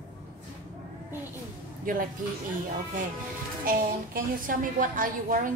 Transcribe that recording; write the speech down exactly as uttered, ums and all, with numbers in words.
P E. You like P E, okay. And can you tell me what are you wearing?